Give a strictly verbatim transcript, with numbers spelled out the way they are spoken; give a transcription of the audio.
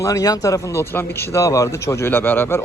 Onların yan tarafında oturan bir kişi daha vardı çocuğuyla beraber.